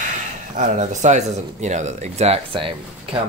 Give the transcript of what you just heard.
I don't know, the size isn't, you know, the exact same.